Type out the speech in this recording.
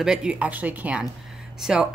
Bit, you actually can. So.